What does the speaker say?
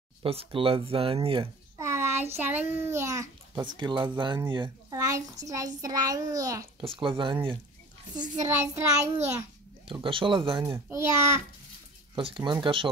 Paski lasagne. Lasagne. Paski lasagne. Lasagne. Paski lasagne. Lasagne. To gašo lasagne. Ja. Paski man gašo.